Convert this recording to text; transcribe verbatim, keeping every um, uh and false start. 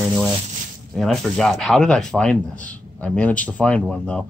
Anyway, and I forgot. How did I find this? I managed to find one, though.